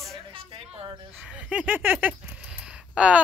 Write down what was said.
Escape artist. Oh.